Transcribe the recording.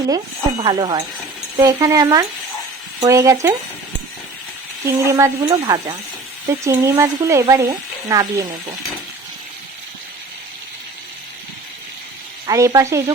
দিলে খুব ভালো হয়। তো এখানে আমার হয়ে গেছে চিংড়ি মাছগুলো ভাজা। তো চিংড়ি মাছগুলো এবারে নাবিয়ে নেব। আর এপাশে এই যে